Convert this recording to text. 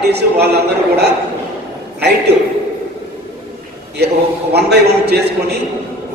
వాళ్ళందరూ కూడా night 1 by 1 చేసుకొని.